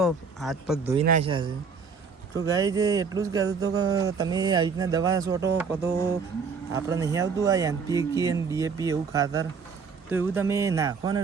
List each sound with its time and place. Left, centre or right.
0.0 s speech: centre
0.9 s speech: centre